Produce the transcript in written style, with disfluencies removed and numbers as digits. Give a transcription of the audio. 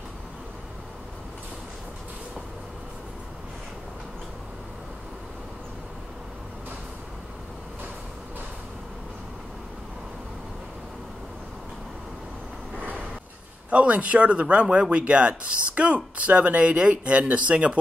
Holding short of the runway, we got Scoot 788 heading to Singapore.